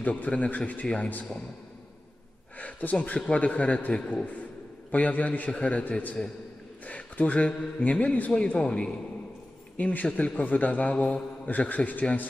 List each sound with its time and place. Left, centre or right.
0.0 s a man's voice: left
2.6 s a man's voice: left
8.5 s a man's voice: centre
9.8 s a man's voice: left